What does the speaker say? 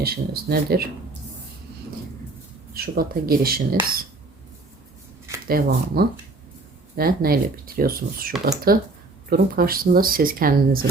Girişiniz nedir? Şubat'a girişiniz, devamı ve neyle bitiriyorsunuz Şubat'ı? Durum karşısında siz kendinizi